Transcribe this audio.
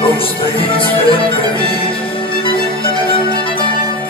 Дом стоит, свет горит.